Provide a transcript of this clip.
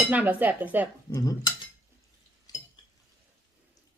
น้ำแล้วแซ่บจะแซ่บ Mm-hmm.